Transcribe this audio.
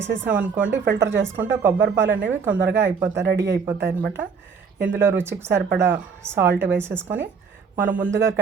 వేసేసామనుకోండి, filter చేసుకుంటే కొబ్బరి పాలు అనేవి తొందరగా అయిపోతాయి, రెడీ అయిపోతాయి అనమాట. ఇందులో రుచికి సరిపడా సాల్ట్ వేసేసుకొని మనం ముందుగా